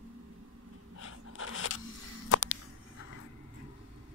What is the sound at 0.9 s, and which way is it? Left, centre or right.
Scrape, left.